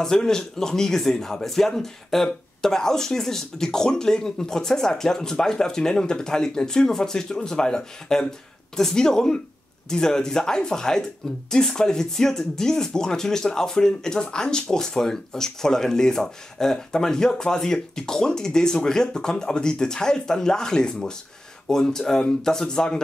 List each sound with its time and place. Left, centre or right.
0.0 s speech: centre